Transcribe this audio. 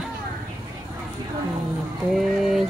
Peb.